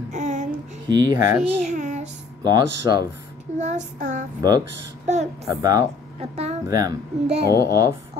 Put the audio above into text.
And he has lots of books about them. All of.